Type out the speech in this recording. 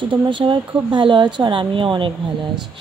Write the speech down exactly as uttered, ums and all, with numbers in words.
তোমরা সবাই খুব ভালো আছো আর আমিও অনেক ভালো আছি।